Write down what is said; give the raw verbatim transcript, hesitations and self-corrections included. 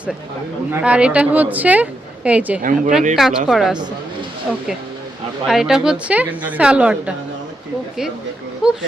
আর এটা হচ্ছে এই যে আপনার কাজ করা আছে। ওকে, আর এটা হচ্ছে সালোয়ারটা। ওকে, খুব।